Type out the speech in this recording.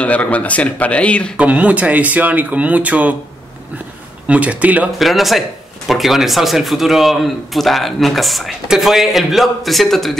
De recomendaciones para ir, con mucha edición y con mucho, mucho estilo, pero no sé, porque con el Sauce del futuro, puta, nunca se sabe. Este fue el vlog 334.